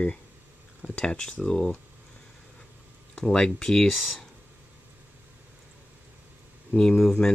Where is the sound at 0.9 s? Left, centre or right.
Centre.